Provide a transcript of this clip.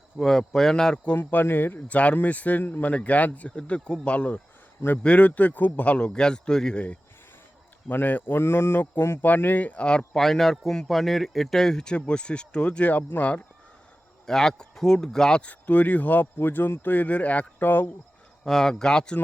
Pioneer কোম্পানির germination মানে gas হতে খুব ভালো, মানে বেরোতে খুব ভালো গ্যাস তৈরি হয়ে। মানে অন্য অন্য কোম্পানি আর পায়োনিয়ার কোম্পানির এটাই হচ্ছে বৈশিষ্ট্য যে আপনার 1 ফুট গাছ তৈরি হওয়া পর্যন্ত এদের একটাও গাছ।